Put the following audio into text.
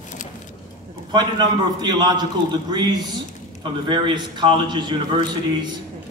Quite a number of theological degrees from the various colleges, universities.